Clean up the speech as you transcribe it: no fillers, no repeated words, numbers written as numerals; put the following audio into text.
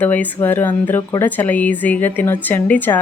వయసు వారు అందరూ కూడా చాలా ఈజీగా తినొచ్చండి.